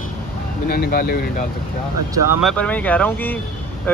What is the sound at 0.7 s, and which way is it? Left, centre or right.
Speech, left.